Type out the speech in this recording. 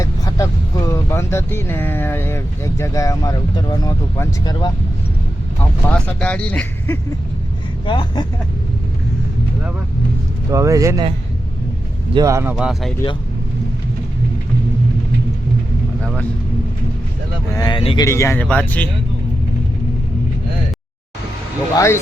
ફાટક બંધ હતી ને એક જગ્યાએ અમારે ઉતરવાનું હતું પંચ કરવા, આમ પાસ અડાડીને, બરાબર. તો હવે છે ને જો આનો પાસ આવી ગયો, બરાબર. નીકળી ગયા છે પાછી. તો ભાઈ.